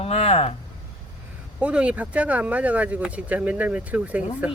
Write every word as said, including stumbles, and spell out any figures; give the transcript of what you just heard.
동아. 호동이 박자가 안 맞아가지고 진짜 맨날 며칠 고생했어.